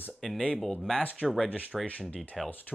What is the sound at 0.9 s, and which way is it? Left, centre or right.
Speech, left.